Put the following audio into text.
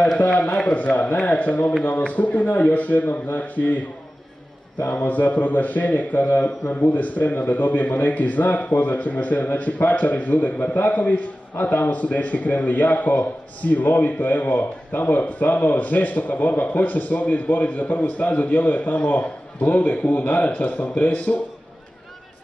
Je ta najbrža, najjača nominalna skupina, još jednom, znači, tamo za proglašenje kada nam bude spremna da dobijemo neki znak, pozvat ćemo još jednom, znači Pačarić, Dudek, Bartaković, a tamo su dečki krenuli jako silovito, evo, tamo je stvarno žestoka borba, ko će se ovdje izboriti za prvu stazu, djeluje tamo Bloudek u narančastom dresu.